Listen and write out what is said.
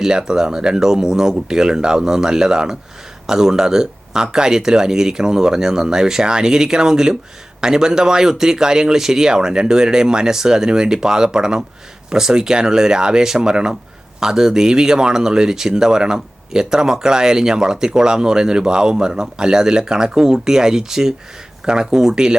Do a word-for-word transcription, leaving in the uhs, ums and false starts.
ഇല്ലാത്തതാണ്. രണ്ടോ മൂന്നോ കുട്ടികൾ ഉണ്ടാവുന്നത് നല്ലതാണ്. അതുകൊണ്ടത് ആ കാര്യത്തിലും അനുകരിക്കണമെന്ന് പറഞ്ഞത് നന്നായി. പക്ഷേ ആ അനുകരിക്കണമെങ്കിലും അനുബന്ധമായ ഒത്തിരി കാര്യങ്ങൾ ശരിയാവണം. രണ്ടുപേരുടെയും മനസ്സ് അതിനുവേണ്ടി പാകപ്പെടണം. പ്രസവിക്കാനുള്ള ഒരു ആവേശം വരണം. അത് ദൈവികമാണെന്നുള്ളൊരു ചിന്ത വരണം. എത്ര മക്കളായാലും ഞാൻ വളർത്തിക്കോളാം എന്ന് പറയുന്നൊരു ഭാവം വരണം. അല്ലാതെ കണക്ക് കൂട്ടി അരിച്ച് കണക്ക് കൂട്ടിയില്ല.